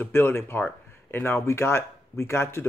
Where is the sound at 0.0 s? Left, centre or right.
Left.